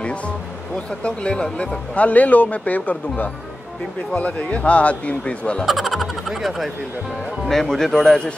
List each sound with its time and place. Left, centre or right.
0.7 s speech: left
5.7 s speech: centre
7.4 s speech: centre